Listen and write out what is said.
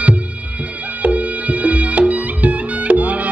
(no speech)